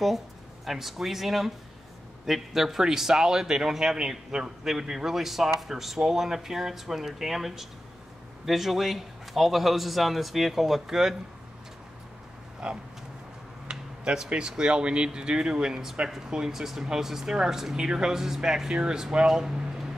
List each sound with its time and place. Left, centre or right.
0.7 s a man's voice: centre
12.6 s speech: right
13.7 s a sound: right
14.2 s speech: centre